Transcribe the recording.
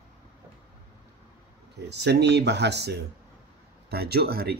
Okay, seni bahasa. Tajuk hari